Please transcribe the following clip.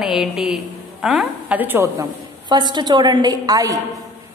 ఏంటి అది చూద్దాం. ఫస్ట్ చూడండి, ఐ.